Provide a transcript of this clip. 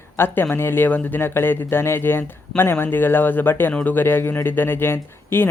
ಅತ್ತೆ ಮನೆಯಲ್ಲಿಯೇ ಒಂದು ದಿನ ಕಳೆಯಲಿದ್ದಾನೆ ಜಯಂತ್. ಮನೆ ಮಂದಿಗೆಲ್ಲ ಹೊಸ ಬಟ್ಟೆಯನ್ನು ಉಡುಗೊರೆಯಾಗಿಯೂ ನೀಡಿದ್ದಾನೆ ಜಯಂತ್. ಈ.